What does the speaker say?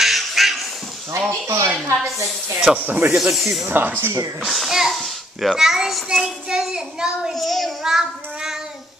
It's all I think the fun. anaconda's vegetarian. Till somebody gets their teeth knocked. Tears. Yeah. Yep. Now the snake doesn't know it's gonna wrap around.